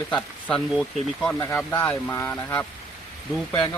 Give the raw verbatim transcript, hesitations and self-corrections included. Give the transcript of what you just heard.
ริษัทซันโวเคมิคอนนะครับได้มานะครับ ดูแปลง